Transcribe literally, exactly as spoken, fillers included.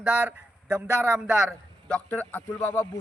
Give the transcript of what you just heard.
आमदार, दमदार आमदार डॉक्टर अतुलबाबा.